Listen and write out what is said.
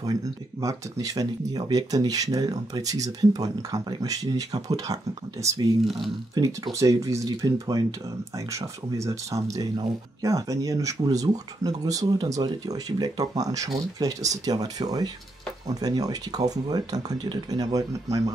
Ich mag das nicht, wenn ich die Objekte nicht schnell und präzise pinpointen kann, weil ich möchte die nicht kaputt hacken. Und deswegen finde ich das auch sehr gut, wie sie die Pinpoint-Eigenschaft umgesetzt haben, sehr genau. Ja, wenn ihr eine Spule sucht, eine größere, dann solltet ihr euch die BlackDog mal anschauen. Vielleicht ist das ja was für euch. Und wenn ihr euch die kaufen wollt, dann könnt ihr das, wenn ihr wollt, mit meinem